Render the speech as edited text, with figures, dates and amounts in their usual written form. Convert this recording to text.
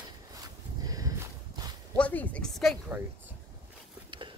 What are these? Escape routes?